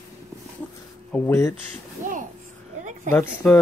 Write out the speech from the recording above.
A witch? Yes. It looks like That's the